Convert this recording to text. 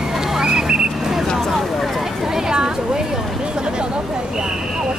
可以啊，酒我也有，什么酒都可以啊。那我。